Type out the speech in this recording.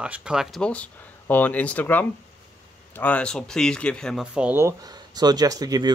Collectibles on Instagram. So please give him a follow. So just to give you